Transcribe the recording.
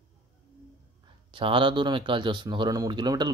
చాలా దూరం ఎక్కాల్సి వస్తుంది, ఒక 2-3 కిలోమీటర్లు.